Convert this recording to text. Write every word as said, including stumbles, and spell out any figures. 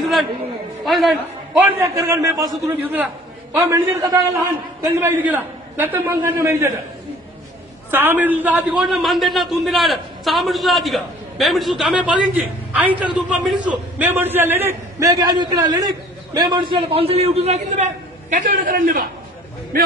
විසඳන්න. ඔය ගන්න. ඕන දෙයක් කරගන්න මේ ප්‍රශ්න තුන විසඳලා. ඔය මැනේජර් කතා කරලා අහන්න දෙන්න බැයිද කියලා. නැත්නම් මං ගන්න මැනේජර්ට. සාමිරු සහතික ඕන නම් මං දෙන්නම් තුන් දෙනාට. සාමිරු සහතික. මේ මිනිස්සු ගමේ පදිංචි. අහිංසක දුප්පත් මිනිස්සු. මේ මිනිස්සයා ලෙඩෙක්. මේ ගෑනු එක්කෙනා ලෙඩෙක්. මේ මිනිස්සයාට පන්සලේ උඩු රකින්න බෑ. කැත වැඩ කරන්න එපා. මේ.